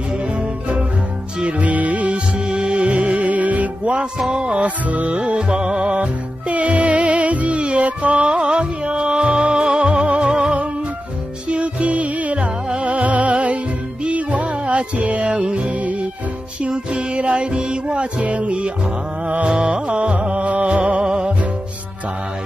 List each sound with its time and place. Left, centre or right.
1.4 s music: right
2.3 s music: right
4.6 s music: right
5.2 s music: right
19.5 s music: right
21.0 s music: centre